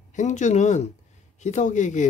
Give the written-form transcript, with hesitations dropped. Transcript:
행주는 희덕에게.